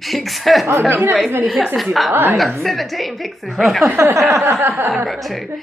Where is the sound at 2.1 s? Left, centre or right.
Right.